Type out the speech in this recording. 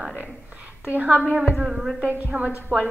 रहे हैं। तो यहाँ भी हमें ज़रूरत है कि हम अच्छे।